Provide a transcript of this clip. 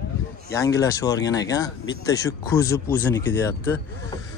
Yangilashib yuborgan ekan. Bitta shu kuzov o'ziniki deyapti.